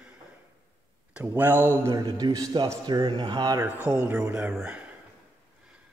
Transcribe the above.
To weld or to do stuff during the hot or cold or whatever.